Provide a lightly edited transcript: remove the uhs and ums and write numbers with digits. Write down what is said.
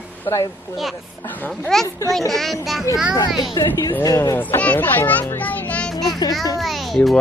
But I blew it. What's going on in the highway? Yeah, What's going on in the highway? You.